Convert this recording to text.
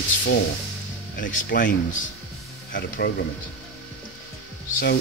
It's for and explains how to program it. So